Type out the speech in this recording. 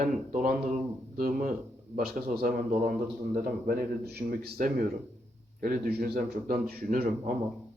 Ben dolandırıldığımı başkası olsa hemen dolandırıldın der ama ben öyle düşünmek istemiyorum. Öyle düşünsem çoktan düşünürüm ama.